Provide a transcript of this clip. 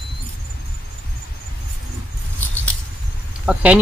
Pakhen.